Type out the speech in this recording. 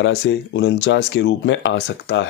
से 49 के रूप में आ सकता है।